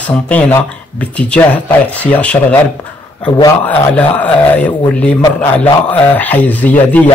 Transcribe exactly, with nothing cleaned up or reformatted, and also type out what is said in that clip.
قسنطينة باتجاه طريق سيار شرق غرب وعلى واللي مر على حي الزيادية.